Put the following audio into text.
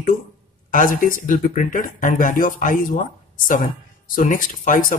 As it is, it will be printed, and value of I is what? 7. So next 5